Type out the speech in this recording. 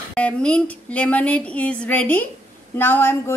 Mint lemonade is ready. Now I am going